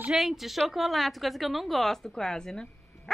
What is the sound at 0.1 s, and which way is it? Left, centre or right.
A woman's voice, centre.